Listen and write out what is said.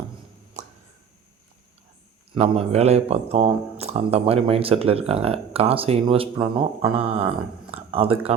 நம்ம வேலையை பார்த்தோம் அந்த மாதிரி மைண்ட் செட்டில் இருக்காங்க. காசை இன்வெஸ்ட் பண்ணணும், ஆனால் அதுக்கான.